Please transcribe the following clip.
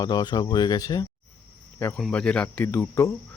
দাওয়া সব হয়ে গেছে। এখন বাজে রাত্রি 2টো।